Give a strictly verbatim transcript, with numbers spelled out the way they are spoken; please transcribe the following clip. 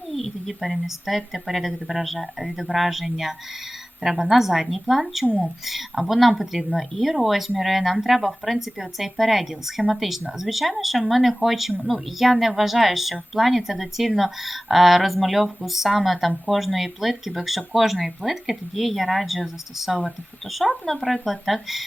І тоді перемістити порядок відображення треба на задній план. Чому? Або нам потрібно і розміри, нам треба, в принципі, цей переділ схематично. Звичайно, що ми не хочемо, ну, я не вважаю, що в плані це доцільно е, розмальовку саме там кожної плитки, бо якщо кожної плитки, тоді я раджу застосовувати Photoshop, наприклад, так.